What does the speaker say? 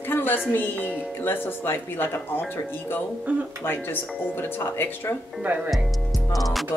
Kind of lets us like be like an alter ego, like just over the top extra. Right. But.